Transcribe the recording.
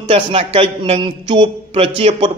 ទស្សនកិច្ចនិងជួបប្រជាពុទ្ធ។